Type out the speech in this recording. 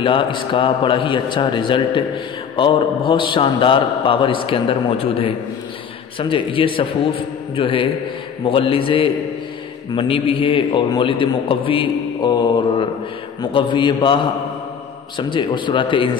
इसका बड़ा ही अच्छा रिज़ल्ट और बहुत शानदार पावर इसके अंदर मौजूद है, समझे। ये सफ़ूफ जो है मुग़ल्लिज़ मनी भी है और मौलिद मुक़व्वी और मुक़व्वी बाह, समझे, और सुरात।